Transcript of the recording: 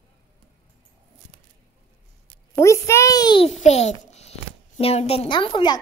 We save it. Now the Numberblock.